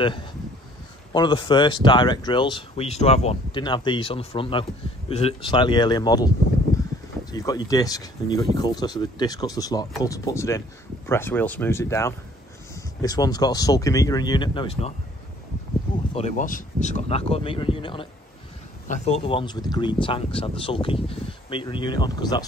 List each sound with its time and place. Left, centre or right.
1.1 s speech: centre
6.7 s a sound: centre
7.2 s speech: centre
16.1 s speech: centre